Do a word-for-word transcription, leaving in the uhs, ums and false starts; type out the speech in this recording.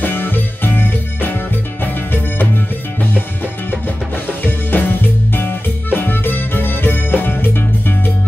(no speech)